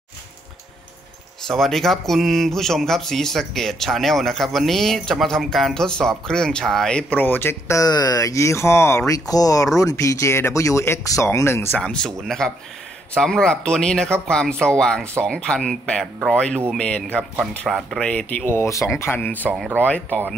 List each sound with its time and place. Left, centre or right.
1.5 s speech: centre
7.2 s speech: left
7.6 s speech: left
11.8 s speech: centre
17.6 s speech: centre
17.9 s speech: centre
18.4 s speech: left
19.1 s speech: left